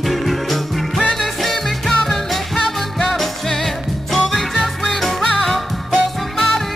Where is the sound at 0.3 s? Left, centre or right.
Centre.